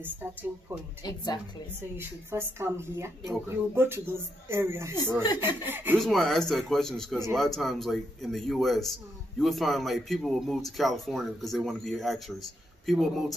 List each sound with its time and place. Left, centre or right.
0.0 s speech: centre
1.0 s a woman's voice: centre
2.0 s a man's voice: centre